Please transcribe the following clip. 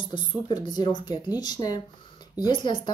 Супер, дозировки отличные. Если